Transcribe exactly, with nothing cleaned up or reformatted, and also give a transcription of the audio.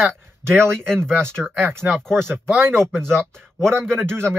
At Daily Investor X. Now, of course, if Vine opens up, what I'm gonna do is I'm